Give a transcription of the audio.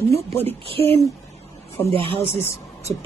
Nobody came from their houses to.